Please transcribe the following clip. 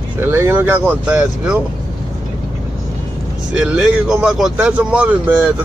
Se liga no que acontece, viu? Se liga como acontece o movimento.